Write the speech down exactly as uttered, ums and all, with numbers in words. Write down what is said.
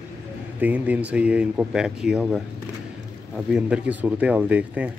तीन दिन से ये इनको पैक किया हुआ है। अभी अंदर की सूरत हाल देखते हैं।